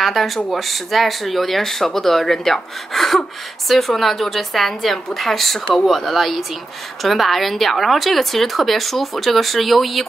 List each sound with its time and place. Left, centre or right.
0.0 s speech: centre